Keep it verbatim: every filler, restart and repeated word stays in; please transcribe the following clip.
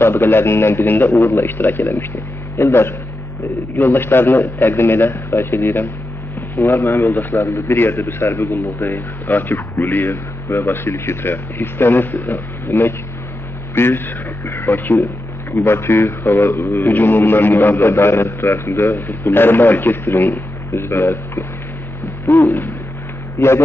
Müsabiqələrindən birində uğurla iştirak eləmişdi. Eldar, yoldaşlarını təqdim elə, xahiş edirəm. Bunlar mənim yoldaşlarımdır. Bir yerdə biz hərbi qulluqdayıq. Akif Quliyev və Vasili Kitrə. Hissəniz, demək, biz Bakı Bakı hava hücumundan müdafiə dairəsində hərbi orkestrin üzvləri. Bu yəqin.